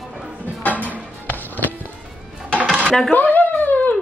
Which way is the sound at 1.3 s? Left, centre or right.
Left.